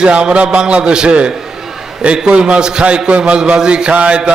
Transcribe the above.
যে আমরা বাংলাদেশে এই কই মাছ খাই, কই মাছ ভাজি খাই।